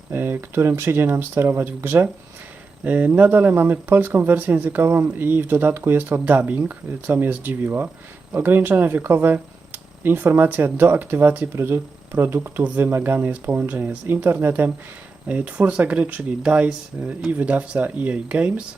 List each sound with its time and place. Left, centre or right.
0.1 s speech: right